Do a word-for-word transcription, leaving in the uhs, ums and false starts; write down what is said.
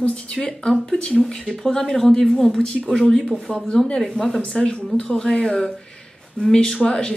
Constituer un petit look. J'ai programmé le rendez-vous en boutique aujourd'hui pour pouvoir vous emmener avec moi, comme ça je vous montrerai euh, mes choix. J'ai